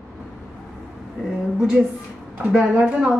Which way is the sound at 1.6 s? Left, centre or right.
Centre.